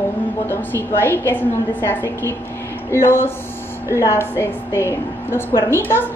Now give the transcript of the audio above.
Un botoncito ahí que es en donde se hace clip los cuernitos.